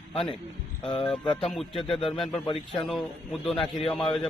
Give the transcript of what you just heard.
અને પ્રથમ ઉચ્ચતર દરમિયાન પણ પરીક્ષાનો મુદ્દો નાખી દેવામાં આવે છે.